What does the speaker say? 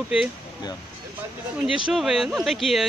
Рупий. Yeah. Ну, дешевые, ну, такие.